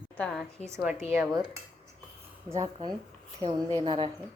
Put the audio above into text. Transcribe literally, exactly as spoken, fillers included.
आता हीच वाटी यावर झाकण ठेवून देणार आहे.